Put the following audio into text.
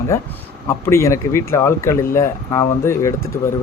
அப்படி எனக்கு வீட்டில் ஆட்கள் இல்லை, நான் வந்து எடுத்துகிட்டு வருவேன்.